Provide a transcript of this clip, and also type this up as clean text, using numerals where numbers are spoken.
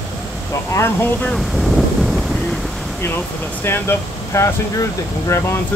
The arm holder, you know, for the stand-up passengers, they can grab onto.